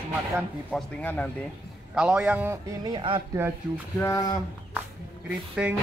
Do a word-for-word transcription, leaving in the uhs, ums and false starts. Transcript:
Sematkan di postingan nanti. Kalau yang ini ada juga keriting.